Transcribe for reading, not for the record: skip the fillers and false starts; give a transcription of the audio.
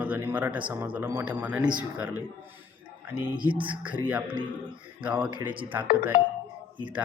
समाजाने मराठा समाजाला मोठ्या मनाने स्वीकारले आणि हीच खरी आपली गावाखेड्याची ताकद आहे. ही.